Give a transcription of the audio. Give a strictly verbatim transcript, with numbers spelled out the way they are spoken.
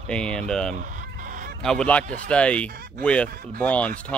And um, I would like to stay with the bronze tom.